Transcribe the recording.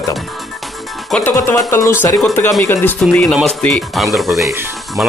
కొత్త కొత్త వార్తలను సరికొత్తగా మీకు అందిస్తుంది నమస్తే ఆంధ్రప్రదేశ్. మన.